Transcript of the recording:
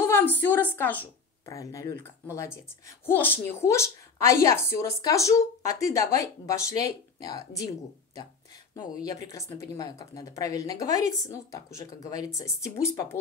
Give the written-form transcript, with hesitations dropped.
Вам все расскажу. Правильно, Лёлька, молодец. Хошь не хошь, а я все расскажу, а ты давай башляй деньгу. Да. Ну, я прекрасно понимаю, как надо правильно говорить. Ну, так уже, как говорится, стебусь по